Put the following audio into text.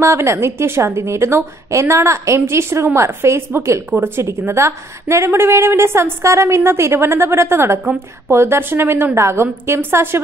ആത്മാവിന് നിത്യശാന്തി നേരുന്നു എന്നാണ് MG Sreekumar ഫേസ്ബുക്കിൽ കുറിച്ചിരിക്കുന്നത്. നെടുമുടി വേണുവിന്റെ സംസ്കാരം ഇന്ന് തിരുവനന്തപുരത്ത് നടക്കും. പൊതുദർശനം ഇന്നുണ്ടാകും. കിംസ്.